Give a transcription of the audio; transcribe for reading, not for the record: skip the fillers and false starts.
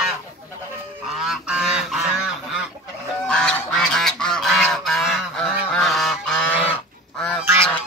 (no speech)